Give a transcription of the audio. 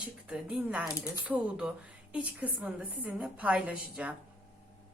Çıktı, dinlendi, soğudu. İç kısmını da sizinle paylaşacağım.